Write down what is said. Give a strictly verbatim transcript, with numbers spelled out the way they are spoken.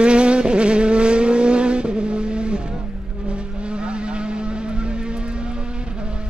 (no speech)